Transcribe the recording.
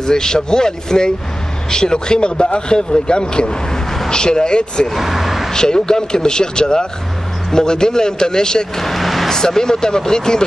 זה שבוע לפני שלוקחים ארבעה חבר'ה גם כן של האצ"ל שהיו גם כן בשייח' ג'ראח, מורידים להם את הנשק, שמים אותם הבריטים.